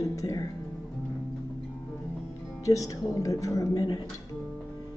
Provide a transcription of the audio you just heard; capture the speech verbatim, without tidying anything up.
It there. Just hold it for a minute.